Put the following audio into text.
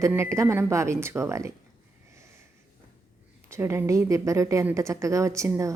అన్నట్టుగా మనం భావించుకోవాలి. చూడండి, దిబ్బ రొట్టె ఎంత చక్కగా వచ్చిందో.